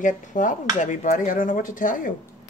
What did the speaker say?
Get problems, everybody. I don't know what to tell you.